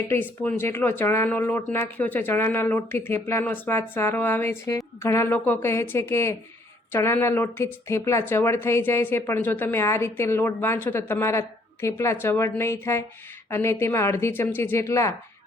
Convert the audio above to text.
Teaspoon જેટલો ચણાનો લોટ નાખ્યો છે. ચણાના લોટથી થેપલાનો સ્વાદ સારો આવે છે. ઘણા લોકો કહે છે કે ચણાના લોટથી જ થેપલા ચવડ થઈ જાય છે, પણ જો તમે આ રીતે લોટ બાંધશો તો તમારા થેપલા ચવડ નહીં થાય. અને તેમાં અડધી ચમચી જેટલા